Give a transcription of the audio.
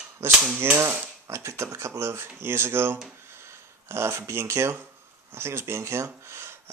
This one here I picked up a couple of years ago from B&Q. I think it was B&Q.